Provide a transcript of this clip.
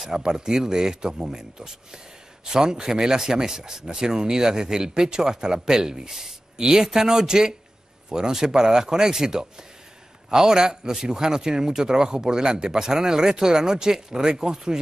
A partir de estos momentos. Son gemelas siamesas, nacieron unidas desde el pecho hasta la pelvis y esta noche fueron separadas con éxito. Ahora los cirujanos tienen mucho trabajo por delante, pasarán el resto de la noche reconstruyendo.